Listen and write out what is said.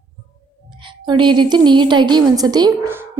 ನೋಡಿ, ಈ ರೀತಿ ನೀಟಾಗಿ ಒಂದ್ಸತಿ.